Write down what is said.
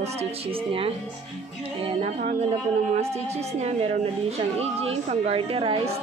Stitches niya. Ayan, napakaganda po ng mga stitches niya. Meron na din siyang edging, pang garterize.